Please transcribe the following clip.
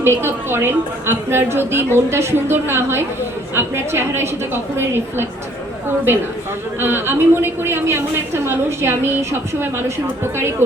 Makeup করেন, আপনার যদি মনটা সুন্দর না হয়, আপনার চেহারায় সেটা কখনোই রিফ্লেক্ট করবে না। আমি মনে করি আমি এমন একটা মানুষ যে আমি সবসময় মানুষের উপকারই করি।